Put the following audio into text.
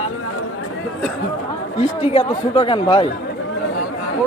Stick এত ছোট কেন ভাই?